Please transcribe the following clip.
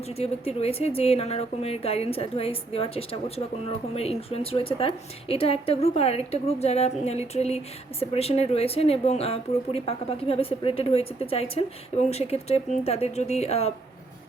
তৃতীয় ব্যক্তি রয়েছে যে নানা রকমের গাইডেন্স, অ্যাডভাইস দেওয়ার চেষ্টা করছে বা কোনো রকমের ইনফ্লুয়েন্স রয়েছে তার। এটা একটা গ্রুপ। আর আরেকটা গ্রুপ যারা লিটারেলি সেপারেশনে রয়েছেন এবং পুরোপুরি পাকাপাকিভাবে সেপারেটেড হয়ে যেতে চাইছেন এবং সেক্ষেত্রে তাদের যদি